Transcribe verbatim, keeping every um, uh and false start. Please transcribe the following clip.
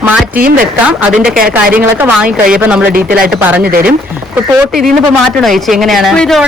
മാറ്റിയും വെക്കാം. അതിന്റെ ക- കാര്യങ്ങളൊക്കെ വാങ്ങിക്കഴിയുമ്പോൾ നമ്മൾ ഡീറ്റെയിൽ ആയിട്ട് പറഞ്ഞു തരും. ഇപ്പൊ പോട്ട് ഇതിൽ നിന്ന് ഇപ്പൊ മാറ്റണോ ചേച്ചി, എങ്ങനെയാണ്? ഇത്?